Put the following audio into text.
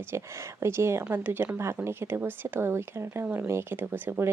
ওই যে আমার দুজন ভাগ্নে খেতে বসছে, তো ওই কারণে আমার মেয়ে খেতে বসে পড়েছে।